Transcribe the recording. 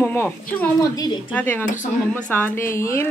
མོག་མོག་ཆུ་མོག་མོག་འདི་རེད། ད་དེ་ང་ཚོ་མོག་མོག་ཟ་ལེ་ཡིན།